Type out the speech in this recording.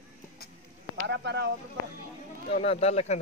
ᱯᱟᱨᱟ, ᱯᱟᱨᱟ, ᱚᱯ ᱯᱟᱨᱟ᱾ ᱚᱱᱟ ᱫᱟᱞ ᱞᱮᱠᱷᱟᱱ᱾